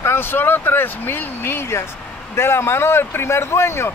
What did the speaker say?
Tan solo 3.000 millas de la mano del primer dueño.